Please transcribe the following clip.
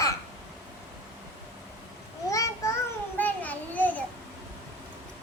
உங்களுக்கு ரொம்ப நல்லது.